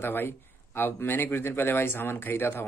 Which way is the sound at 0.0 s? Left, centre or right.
Left.